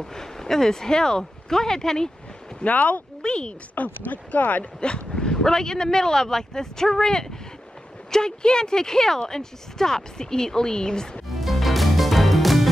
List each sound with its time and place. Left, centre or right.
0.0 s speech: centre
2.6 s speech: left
3.2 s speech: left
3.7 s speech: left
4.7 s speech: left
11.2 s music: centre